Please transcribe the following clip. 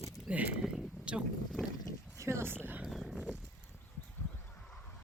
네, 쭉 휘어졌어요.